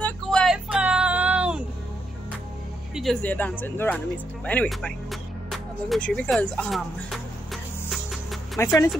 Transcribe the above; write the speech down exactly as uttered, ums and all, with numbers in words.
Look who I found! He just there dancing, the random music. But anyway, bye. The grocery because um my friend is.